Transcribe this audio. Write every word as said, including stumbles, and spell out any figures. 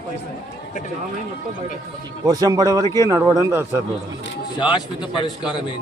వర్షం పడే వరకు నడవడం రాదు సార్ రోడ్డు. శాశ్వత పరిష్కారం ఏంటి?